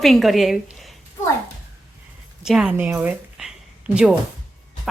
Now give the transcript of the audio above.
Shopping કરી આવી. જાને હવે જો.